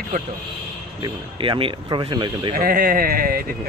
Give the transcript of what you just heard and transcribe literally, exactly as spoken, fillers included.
করতো। দিব না। এই আমি প্রফেশনাল কিন্তু এইভাবে। হ্যাঁ।